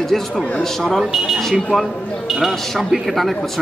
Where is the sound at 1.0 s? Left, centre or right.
Centre.